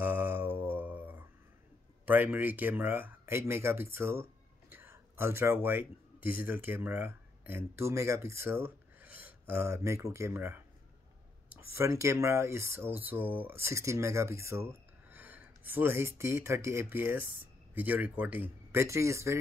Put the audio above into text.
Primary camera 8 megapixel, ultra wide digital camera, and 2 megapixel macro camera. Front camera is also 16 megapixel, full HD 30 FPS video recording. Battery is very